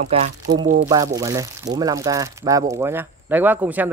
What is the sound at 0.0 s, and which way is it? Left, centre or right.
Speech, right.